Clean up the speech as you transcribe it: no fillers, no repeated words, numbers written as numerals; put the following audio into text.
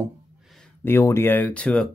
The audio to a